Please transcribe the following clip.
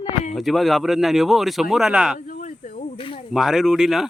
अजिबात घाबरत नाही. हो, अरे समोर आला. जवळ येतोय, ओ, उडी मारेल. मारेल उडी ना.